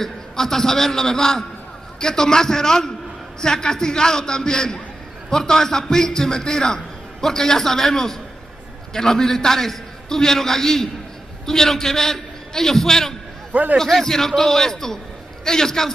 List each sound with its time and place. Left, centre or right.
0.0 s a man's voice: centre
13.5 s a man's voice: right
13.7 s a man's voice: centre